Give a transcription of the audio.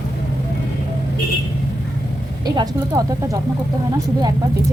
এই গাছগুলোতে অত একটা যত্ন করতে হয় না, শুধু একবার বেছে।